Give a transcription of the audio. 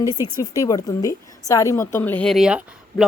650 పడుతుంది. శారీ మొత్తం లెహేరియా.